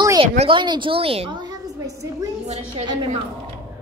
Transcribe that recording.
Julian, we're going to Julian. All I have is my siblings You want to share and my mom.